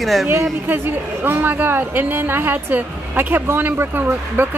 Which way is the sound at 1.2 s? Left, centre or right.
Right.